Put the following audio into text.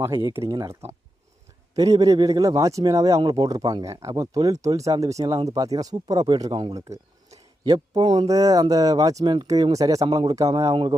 இயக்குறீங்கன்னு அர்த்தம். பெரிய பெரிய வீடுகளில் வாட்ச்மேனாகவே அவங்கள போட்டிருப்பாங்க. அப்போ தொழில் சார்ந்த விஷயம்லாம் வந்து பார்த்திங்கன்னா சூப்பராக போயிட்டுருக்கும் அவங்களுக்கு. எப்போ வந்து அந்த வாட்ச்மேனுக்கு இவங்க சரியாக சம்பளம் கொடுக்காம அவங்களுக்கு.